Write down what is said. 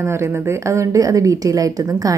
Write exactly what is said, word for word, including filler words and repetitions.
എന്ന് പറയുന്നത്. അതുകൊണ്ട് അത് ഡീറ്റെയിൽ ആയിട്ടൊന്നും.